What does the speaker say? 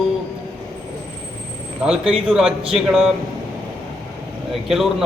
ನಾಲ್ಕೈದು ರಾಜ್ಯಗಳ ಕೆಲವ್ರನ್ನ.